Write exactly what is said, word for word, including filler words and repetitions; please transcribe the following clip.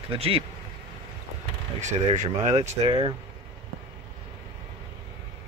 The Jeep. Like I say, there's your mileage there.